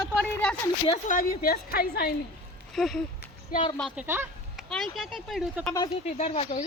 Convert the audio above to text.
તોડી રહ્યા છે ને ભેંસો આવી, ભેંસ ખાઈ જાય નહીં ત્યાર માથે. કા કાંઈ ક્યાં કઈ પડ્યું તો આ બાજુથી દરવાજો.